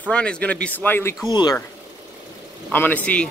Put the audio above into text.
Front is going to be slightly cooler. I'm going to see.